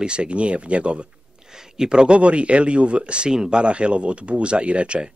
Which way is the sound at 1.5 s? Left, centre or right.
Right.